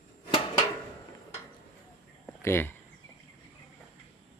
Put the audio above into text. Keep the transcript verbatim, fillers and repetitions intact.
Oke.